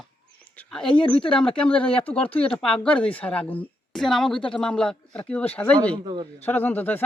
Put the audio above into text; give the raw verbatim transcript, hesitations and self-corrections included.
এই এর ভিতরে আমরা কেমন জানি এত গর্ত একটা পাক ঘরে দিই স্যার আগুন। আমার ভিতরে একটা মামলা তারা কীভাবে সাজাইবে ষড়যন্ত্র।